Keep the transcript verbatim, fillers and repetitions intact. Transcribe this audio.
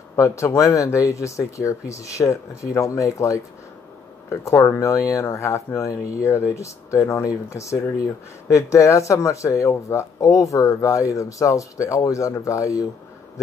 But to women, they just think you're a piece of shit if you don't make like a quarter million or half million a year. They just, they don't even consider you. They, they that's how much they over overvalue themselves, but they always undervalue.